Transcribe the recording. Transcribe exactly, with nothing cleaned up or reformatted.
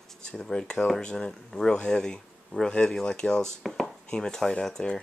See the red colors in it? Real heavy. Real heavy like y'all's hematite out there.